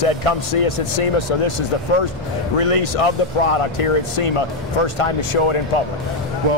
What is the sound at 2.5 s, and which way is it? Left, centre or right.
Speech, left.